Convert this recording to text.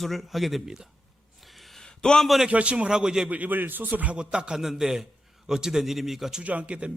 하게 됩니다. 또 한 번의 결심을 하고 이제 입을 수술하고 딱 갔는데 어찌된 일입니까? 주저앉게 됩니다.